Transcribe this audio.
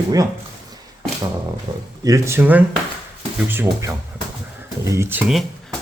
고요. 1층은 65평, 2층이